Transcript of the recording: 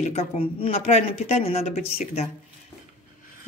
Или каком. Ну, на правильном питании надо быть всегда.